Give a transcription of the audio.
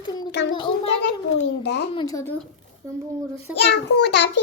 약간 핑크색 보인데. 한번 저도 면봉으로 싹. 야호, 나.